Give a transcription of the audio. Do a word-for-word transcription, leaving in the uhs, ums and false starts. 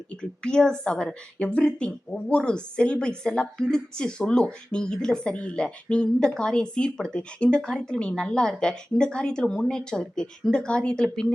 It will pierce our everything. ஒவ்வொரு செல் by செல்லாக பிரித்து சொல்லும், நீ இதில் சரியில்லை, நீ இந்த காரியம் சீர்படுத்து, இந்த காரியத்தில் நீ நல்லா இருக்க, இந்த காரியத்தில் முன்னேற்றம் இருக்குது, இந்த காரியத்தில் பின்.